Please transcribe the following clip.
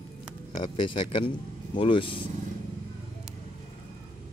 HP second mulus.